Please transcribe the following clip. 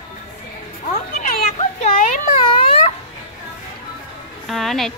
Ủa, cái này là có chị mà. À, này.